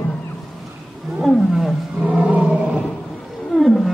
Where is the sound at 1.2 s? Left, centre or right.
Centre.